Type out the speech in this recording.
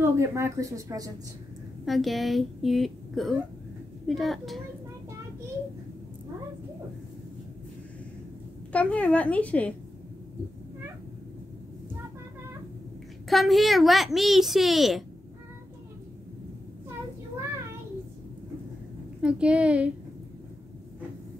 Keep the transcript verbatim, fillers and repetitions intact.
Go get my Christmas presents. Okay, you go do that. Come here, let me see. Come here, let me see. Okay. Close your eyes. Okay.